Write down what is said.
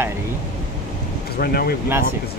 Because right now we have the opposite.